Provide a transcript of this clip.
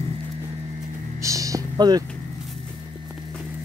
Hadi.